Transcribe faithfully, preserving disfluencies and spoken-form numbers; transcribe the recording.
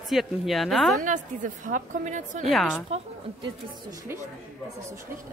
Hier, ne? Besonders diese Farbkombination Ja. angesprochen und das ist so schlicht, das ist so schlicht.